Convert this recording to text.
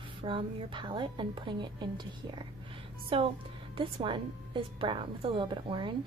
from your palette and putting it into here. So this one is brown with a little bit of orange.